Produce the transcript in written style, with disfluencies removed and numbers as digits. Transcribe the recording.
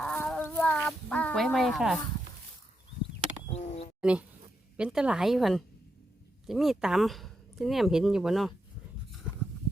ไว้ไหมค่ะ นี่ เป็นตะหลายอยู่พัน จะมีตามที่แนมเห็นอยู่บ่เนาะ